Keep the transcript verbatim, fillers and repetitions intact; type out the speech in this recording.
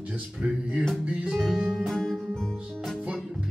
Just playing these blues for your people.